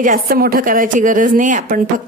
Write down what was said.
जास्त मोठं करायची गरज नाही, आपण फक्त.